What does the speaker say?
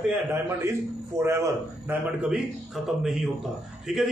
हैं diamond is forever, diamond कभी खत्म नहीं होता, ठीक है जी।